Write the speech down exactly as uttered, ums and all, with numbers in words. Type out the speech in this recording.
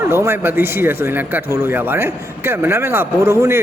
လုံးမိုက်ပတ်သီးရှိတယ်ဆိုရင်လည်းကတ်ထိုးလို့ရပါတယ်။ကဲမနက်ဖြန်ကဗုဒ္ဓဟူးနေ့။